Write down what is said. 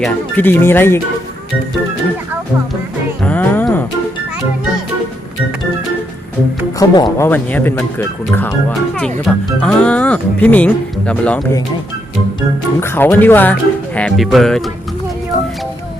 อะพี่ดีมีอะไรอีก จะเอาของมาให้ อ้าว ป้าดูนี่ เขาบอกว่าวันนี้เป็นวันเกิดคุณเขาอ่ะ จริงหรือเปล่าอ๋อพี่หมิง เรามาร้องเพลงให้ คุณเขากันดีกว่า Happy Birthday ให้ยก